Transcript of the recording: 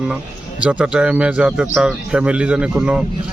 যত টাইমে যাতে তার ফ্যামিলি যেন কোনো।